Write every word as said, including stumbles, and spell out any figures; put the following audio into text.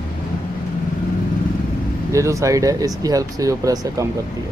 ये जो साइड है इसकी हेल्प से जो प्रेस है काम करती है।